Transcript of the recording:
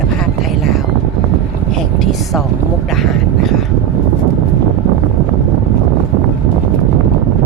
ภาพไทยลาว แห่งที่2มุกดาหารนะคะ